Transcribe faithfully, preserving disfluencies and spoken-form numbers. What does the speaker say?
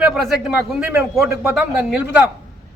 ప్రసక్తి మాకుంది. మేము కోర్టుకు పోతాం, దాన్ని నిలుపుతాం.